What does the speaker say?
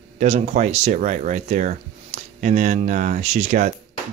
Doesn't quite sit right right there. And then she's got